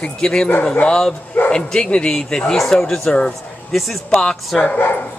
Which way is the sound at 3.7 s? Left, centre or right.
Centre.